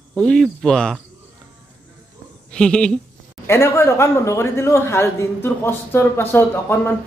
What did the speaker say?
ঐ বা। এনেকৈ দোকান বন্ধ কৰি দিলো আৰু দিনটোৰ কষ্টৰ পাছত অকণমান।